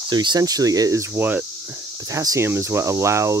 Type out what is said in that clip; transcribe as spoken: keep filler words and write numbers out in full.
So essentially it is what, potassium is what allows